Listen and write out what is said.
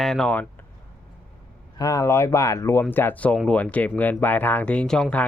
น่นอน 500 บาทรวมจัดส่งด่วนเก็บเงินปลายทางทิ้งช่องทาง